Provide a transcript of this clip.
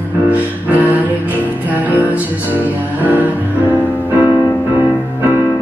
나를 기다려주지 않아.